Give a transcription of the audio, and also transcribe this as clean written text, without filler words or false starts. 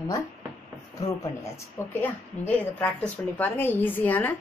நம்ம ப்ரூவ் பண்ணியாச்சு. ஓகேயா? நீங்கள் இதை ப்ராக்டிஸ் பண்ணி பாருங்கள். ஈஸியான.